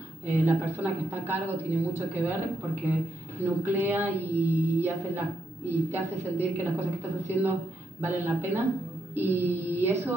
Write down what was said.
La persona que está a cargo tiene mucho que ver porque nuclea y te hace sentir que las cosas que estás haciendo valen la pena. Y eso.